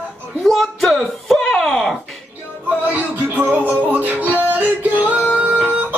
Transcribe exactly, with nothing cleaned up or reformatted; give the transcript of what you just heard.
What the fuck? Boy, you could grow old. Let it go.